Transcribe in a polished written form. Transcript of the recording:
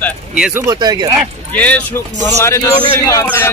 ये शुभ होता है क्या? ये हमारे।